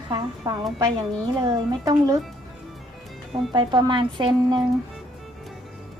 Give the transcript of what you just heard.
ค่ะฝังลงไปอย่างนี้เลยไม่ต้องลึก ลงไปประมาณเซนหนึ่ง